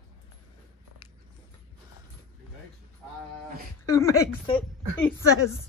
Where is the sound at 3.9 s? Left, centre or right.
Centre.